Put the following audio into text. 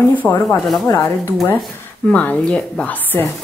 Ogni foro vado a lavorare 2 maglie basse.